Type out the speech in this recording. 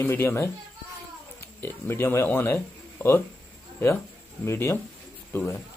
Medium है, medium है 1 है और यह मीडियम 2 है।